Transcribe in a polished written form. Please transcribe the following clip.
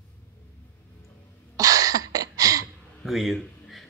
Guyu.